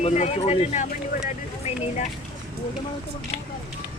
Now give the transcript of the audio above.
Yung dala naman yung wala doon sa Maynila.